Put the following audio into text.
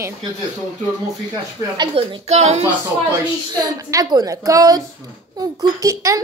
Quer dizer, então o teu irmão fica à espera. I'm gonna come. Faça o peixe. I'm gonna call Cookie and.